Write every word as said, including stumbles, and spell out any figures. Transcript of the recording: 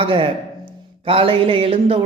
ஆக காலையில் எழுந்த.